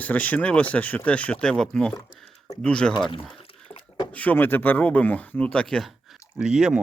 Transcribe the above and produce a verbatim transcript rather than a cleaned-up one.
Розчинилося, що те, що те вапно дуже гарно. Що ми тепер робимо? Ну так я льємо.